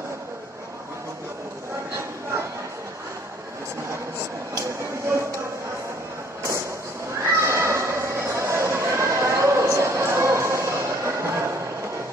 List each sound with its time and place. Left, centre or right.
4.6 s vehicle: right
7.2 s neigh: right